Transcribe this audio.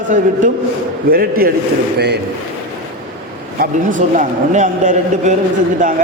விட்டும் விரட்டி அடித்திருப்பேன் அப்படின்னு சொன்னாங்க. உடனே அந்த ரெண்டு பேரும் செஞ்சுட்டாங்க.